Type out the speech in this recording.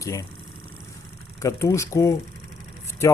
Катушку.